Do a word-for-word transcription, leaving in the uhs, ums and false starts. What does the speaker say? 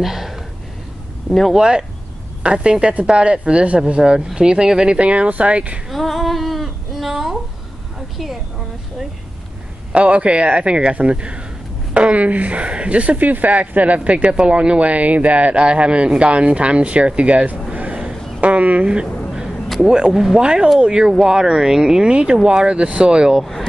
You know what? I think that's about it for this episode. Can you think of anything else, Ike? Um, no. I can't, honestly. Oh, okay, I think I got something. Um, just a few facts that I've picked up along the way that I haven't gotten time to share with you guys. Um, wh- while you're watering, you need to water the soil.